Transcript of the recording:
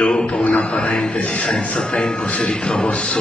Dopo una parentesi senza tempo si ritrovò.